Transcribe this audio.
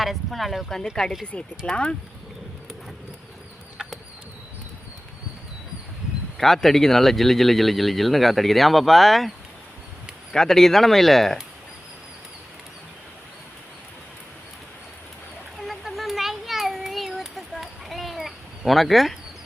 அரை ஸ்பூன் அளவுக்கு வந்து கடுகு சேர்த்துக்கலாம். காற்று அடிக்குது நல்லா ஜில்லு ஜில்லு ஜில்லு ஜில்லு ஜில்லுன்னு காற்று அடிக்குது. ஏன் பாப்பா காற்று அடிக்குது தானே மயில? உனக்கு?